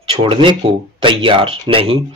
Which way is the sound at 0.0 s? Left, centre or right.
Right.